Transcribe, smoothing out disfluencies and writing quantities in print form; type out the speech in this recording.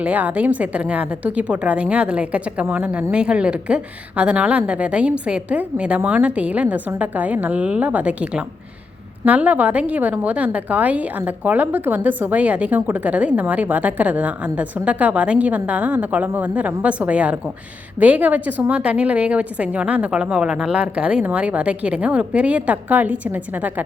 இல்லையா, அதையும் சேர்த்துருங்க. அதை தூக்கி போட்டுறாதீங்க, அதில் எக்கச்சக்கமான நன்மைகள் இருக்குது. அதனால் அந்த விதையும் சேர்த்து மிதமான தீயில் இந்த சுண்டைக்காயை நல்லா வதக்கிக்கலாம். நல்லா வதங்கி வரும்போது அந்த காய் அந்த குழம்புக்கு வந்து சுவை அதிகம் கொடுக்கறது இந்த மாதிரி வதக்கிறது தான். அந்த சுண்டைக்காய் வதங்கி வந்தால் தான் அந்த குழம்பு வந்து ரொம்ப சுவையாக இருக்கும். வேக வச்சு சும்மா தண்ணியில் வேக வச்சு செஞ்சோன்னா அந்த குழம்பு அவ்வளோ நல்லா இருக்காது. இந்த மாதிரி வதக்கிடுங்க. ஒரு பெரிய தக்காளி சின்ன சின்னதாக கட்